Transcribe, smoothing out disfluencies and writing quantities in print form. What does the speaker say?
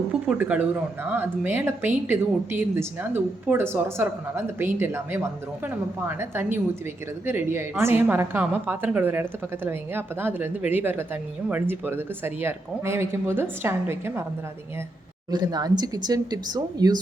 உப்பு போட்டு கழுவுறோம்னா அது மேலே பெயிண்ட் எதுவும் ஒட்டி இருந்துச்சுன்னா அந்த உப்போட சொரசொரப்புனால அந்த பெயிண்ட் எல்லாமே வந்துடும். இப்போ நம்ம பானை தண்ணி ஊற்றி வைக்கிறதுக்கு ரெடி ஆயிடுச்சு. பானையை மறக்காமல் பாத்திரம் கழுவுற இடத்து பக்கத்தில் வைங்க. அப்போ தான் அதுலேருந்து வெளியே வர்ற தண்ணியும் வடிஞ்சு போகிறதுக்கு சரியாக இருக்கும். பானையை வைக்கும்போது ஸ்டாண்ட் வைக்க மறந்துடாதீங்க. உங்களுக்கு இந்த 5 கிச்சன் டிப்ஸும் யூஸ்.